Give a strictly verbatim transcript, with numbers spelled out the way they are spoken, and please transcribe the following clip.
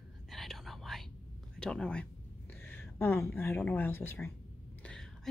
And I don't know why. I don't know why. Um, and I don't know why I was whispering. I